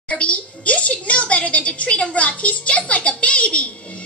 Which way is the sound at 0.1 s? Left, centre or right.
Left.